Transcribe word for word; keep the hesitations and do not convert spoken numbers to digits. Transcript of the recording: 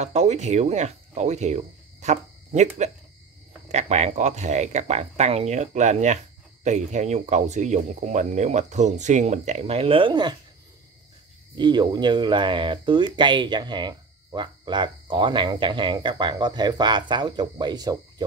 Tối thiểu nha, tối thiểu thấp nhất đó, các bạn có thể các bạn tăng nhớt lên nha, tùy theo nhu cầu sử dụng của mình. Nếu mà thường xuyên mình chạy máy lớn ha, ví dụ như là tưới cây chẳng hạn, hoặc là cỏ nặng chẳng hạn, các bạn có thể pha sáu chục bảy chục.